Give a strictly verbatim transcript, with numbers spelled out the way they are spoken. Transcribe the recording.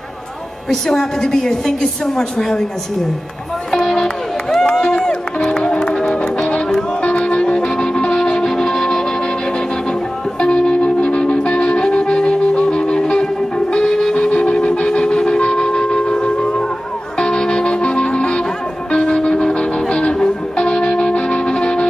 We're so happy to be here. Thank you so much for having us here.